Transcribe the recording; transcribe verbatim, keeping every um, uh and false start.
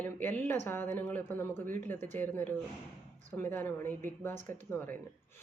എല്ലാ സാധനങ്ങളും ഇപ്പം നമുക്ക് വീട്ടിലെത്തിച്ചേരുന്നൊരു സംവിധാനമാണ് ഈ ബിഗ് ബാസ്ക്കറ്റെന്ന് പറയുന്നത്.